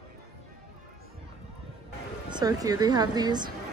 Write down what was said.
So cute. They have these.